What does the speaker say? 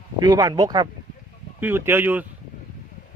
อยู่บ้านบกครับ คุยก๋วยเตี๋ยวอยู่